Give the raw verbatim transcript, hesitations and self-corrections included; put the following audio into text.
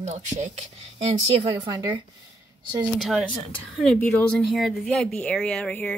Milkshake and see if I can find her. So as you can tell, there's a ton of beetles in here. The V I B area right here.